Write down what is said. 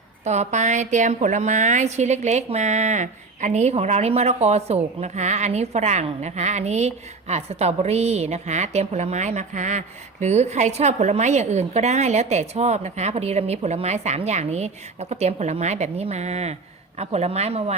ต่อไปเตรียมผลไม้ชิ้นเล็กๆมา อันนี้ของเรานี่มะละกอสุกนะคะ อันนี้ฝรั่งนะคะ อันนี้สตรอเบอรี่นะคะ เตรียมผลไม้มาค่ะ หรือใครชอบผลไม้อย่างอื่นก็ได้แล้วแต่ชอบนะคะ พอดีเรามีผลไม้3อย่างนี้ เราก็เตรียมผลไม้แบบนี้มา เอาผลไม้มาวาง